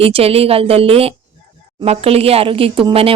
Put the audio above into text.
ಈ ಚಳಿಗಾಲದಲ್ಲಿ ಮಕ್ಕಳಿಗೆ ಆರೋಗ್ಯಕ್ಕೆ ತುಂಬಾ.